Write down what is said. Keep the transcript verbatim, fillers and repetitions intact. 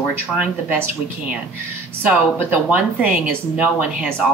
We're trying the best we can. So, but the one thing is no one has all.